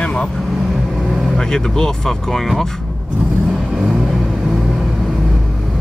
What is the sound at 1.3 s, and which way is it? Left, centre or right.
Speech, centre.